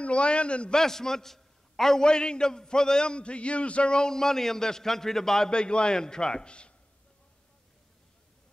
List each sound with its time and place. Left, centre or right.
0.0 s a man's voice: left
0.7 s a man's voice: centre
5.5 s a man's voice: left